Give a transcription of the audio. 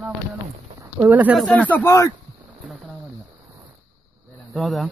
Uy, wala sir. Air support! Tama.